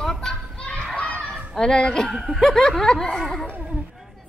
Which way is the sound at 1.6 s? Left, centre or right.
Centre.